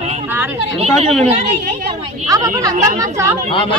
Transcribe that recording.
बता दिया मैंने। आप अपन अंदर मत जाओ।